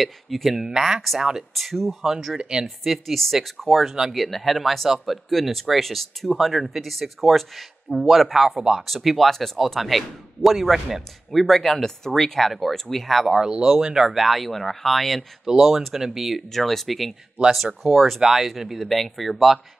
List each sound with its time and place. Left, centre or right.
0.0 s speech: centre
1.5 s speech: centre
8.5 s speech: centre
8.8 s speech: centre
13.3 s speech: centre
17.4 s speech: right
17.8 s speech: centre